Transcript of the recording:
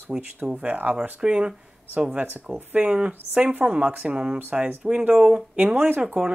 Switch to the other screen. So that's a cool thing. Same for maximum sized window. In monitor corner,